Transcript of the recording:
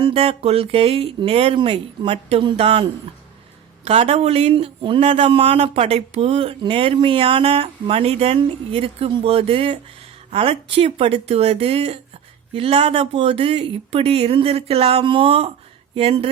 கொள்கை நேர்மை மட்டும்தான். கடவுளின் உன்னதமான படைப்பு நேர்மையான மனிதன் இருக்கும்போது அலட்சியப்படுத்துவது, இல்லாதபோது இப்படி இருந்திருக்கலாமோ என்று.